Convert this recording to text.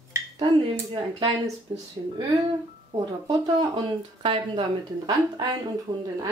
Dann nehmen wir ein kleines bisschen Öl oder Butter und reiben damit den Rand ein und tun den